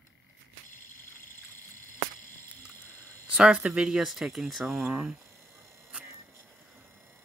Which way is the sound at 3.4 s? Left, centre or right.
Centre.